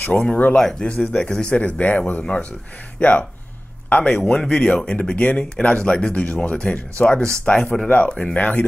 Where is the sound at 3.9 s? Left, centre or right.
Left.